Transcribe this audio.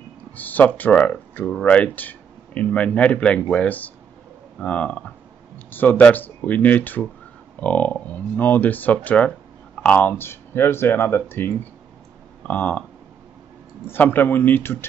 software to write in my native language. So that's we need to know this software. And here's another thing. Sometimes we need to